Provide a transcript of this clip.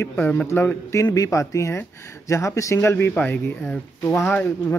मतलब 3 बीप आती हैं, जहाँ पे सिंगल बीप आएगी तो वहाँ।